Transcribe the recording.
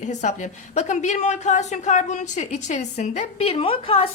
Hesaplayalım. Bakın 1 mol kalsiyum karbonat içerisinde 1 mol kalsiyum.